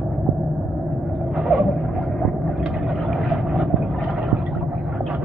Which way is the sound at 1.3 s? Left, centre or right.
Centre.